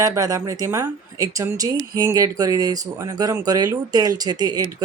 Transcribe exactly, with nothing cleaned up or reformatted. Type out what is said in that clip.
ત્યારબાદ આપણે તેમાં એક ચમચી હિંગ એડ કરી દઈશું અને ગરમ કરેલું તેલ છે તે એડ.